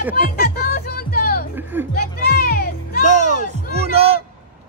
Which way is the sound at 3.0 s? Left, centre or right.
Right.